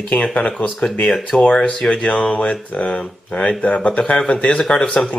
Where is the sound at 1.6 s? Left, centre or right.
Centre.